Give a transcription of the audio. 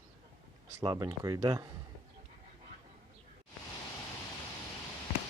Слабенько йде.